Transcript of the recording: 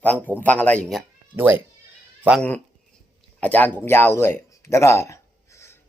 ฟังผมฟังอะไรอย่างเงี้ยด้วย ฟัง อาจารย์ผมยาวด้วย แล้วก็